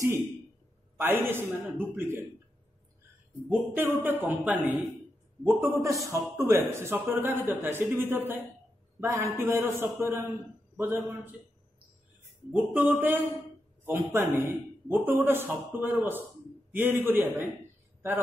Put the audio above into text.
Piracy ମାନେ duplicate. ଗୋଟେ ଗୋଟେ କମ୍ପାନୀ ଗୋଟେ ଗୋଟେ ସଫ୍ଟୱେୟାର, ସେ ସଫ୍ଟୱେୟାର କାହା ଭିତରେ ଥାଏ? ସିଡି ଭିତରେ ଥାଏ ବା ଆଣ୍ଟିଭାଇରସ୍ ସଫ୍ଟୱେୟାର ଆମେ ବଜାରକୁ ଆଣୁଛେ। ଗୋଟେ ଗୋଟେ କମ୍ପାନୀ ଗୋଟେ ଗୋଟେ ସଫ୍ଟୱେୟାର ତିଆରି କରିବା ପାଇଁ।